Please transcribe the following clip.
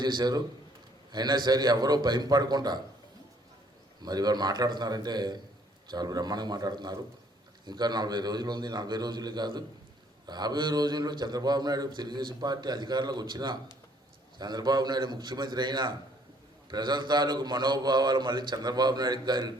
చేశారు. అయినా సరే ఎవరూ భయం పడకుండా మరి వారు మాట్లాడుతున్నారంటే చాలా బ్రహ్మాండంగా మాట్లాడుతున్నారు. ఇంకా 40 రోజులు ఉంది. 40 రోజులు కాదు, రాబోయే రోజుల్లో చంద్రబాబు నాయుడు తెలుగుదేశం పార్టీ అధికారంలోకి వచ్చినా, చంద్రబాబు నాయుడు ముఖ్యమంత్రి అయినా ప్రజల తాలూకు మనోభావాలు మళ్ళీ చంద్రబాబు నాయుడు గారి.